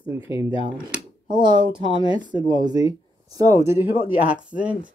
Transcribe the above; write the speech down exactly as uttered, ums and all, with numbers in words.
Came down. "Hello, Thomas," said Rosie. "So, did you hear about the accident?"